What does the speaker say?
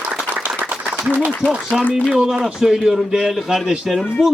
Şunu çok samimi olarak söylüyorum değerli kardeşlerim. Bu